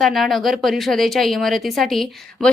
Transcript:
नगर परिषदेच्या इमारतीसाठी व.